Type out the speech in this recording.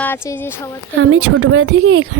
আছে যে সবার। আমি ছোটোবেলা থেকে এখানে।